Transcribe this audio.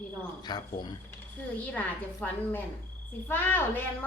พี่น้อง ครับผม คืออีหลาจะฝันแม่น สิฟ้าวแล่นมา